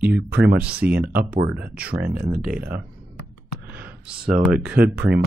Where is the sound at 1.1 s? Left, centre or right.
Right.